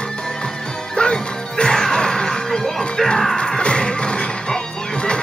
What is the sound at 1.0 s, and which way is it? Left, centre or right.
Music, left.